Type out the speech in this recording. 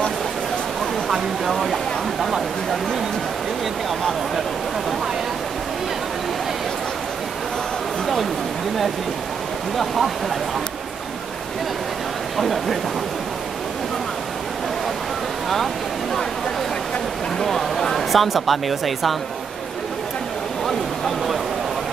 我見下面仲有個人等等埋佢先，點知已經聽阿媽落喺度。然之後我完全唔知咩事，然之後嚇嚟啊！我以為佢哋打。啊？咁多啊！ 38秒43。我完全睇唔到人。